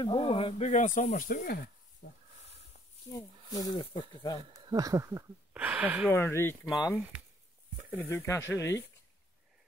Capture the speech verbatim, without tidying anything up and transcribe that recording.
Bo här, bygga en sommarstuga här. Nu är du fyrtiofem. Kanske du har en rik man. Eller du kanske är rik.